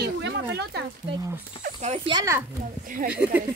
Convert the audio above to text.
Juguemos pelota. Cabeciala.